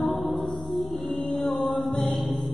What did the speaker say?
To see your face.